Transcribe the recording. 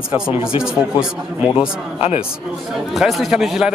Gerade so ein Gesichtsfokus-Modus an ist. Preislich kann ich euch leider